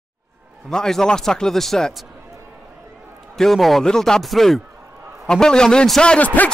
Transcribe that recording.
And that is the last tackle of the set. Gilmore, little dab through. And Whitley on the inside has picked.